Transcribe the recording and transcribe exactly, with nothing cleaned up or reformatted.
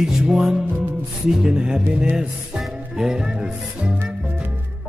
Each one seeking happiness, yes.